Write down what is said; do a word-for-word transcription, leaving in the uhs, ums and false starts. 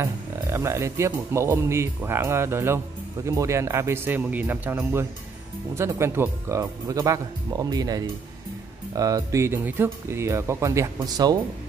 Em lại lên tiếp một mẫu Omni của hãng Denon với cái model a bê xê một nghìn năm trăm năm mươi, cũng rất là quen thuộc với các bác rồi. Mẫu Omni này thì uh, tùy từng hình thức thì uh, có con đẹp con xấu.